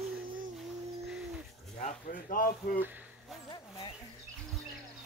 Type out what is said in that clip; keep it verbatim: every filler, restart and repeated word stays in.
Look out for the dog poop. Where's that one at?